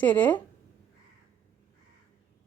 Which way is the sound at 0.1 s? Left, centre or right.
Centre.